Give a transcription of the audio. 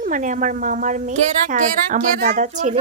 মানে আমার মামার মেয়ে আর আমার দাদার ছেলে।